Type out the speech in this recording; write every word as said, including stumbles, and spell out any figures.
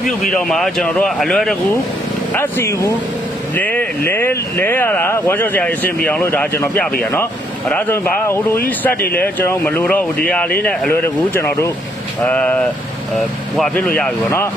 ပြုပြီးတော့မှကျွန်တော်တို့ကအလွယ်တကူ S C ဘူးလဲလဲလဲရတာဝမ်းလျှော့စရာအဆင်ပြေအောင်လို့ဒါကျွန်တော်ပြပေးရနော်။ဒါဆိုရင်ဘာဟိုလိုကြီးစက်တွေလည်းကျွန်တော်မလိုတော့ဘူး။ဒီဟာလေးနဲ့အလွယ်တကူကျွန်တော်တို့အဲဟိုဖြစ်လို့ရပြီပေါ့နော်။